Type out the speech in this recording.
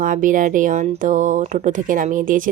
আবির আর rayon তো টোটো থেকে নামিয়ে দিয়েছে।